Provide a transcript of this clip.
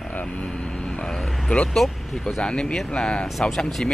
Cross Top thì có giá niêm yết là 690.